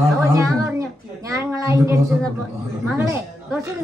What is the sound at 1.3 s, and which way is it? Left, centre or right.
Speech, centre.